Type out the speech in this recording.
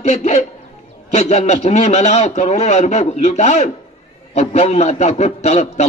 थे कि जन्माष्टमी मनाओ, करोड़ों अरबों लुटाओ और गौ माता को तड़प तड़प।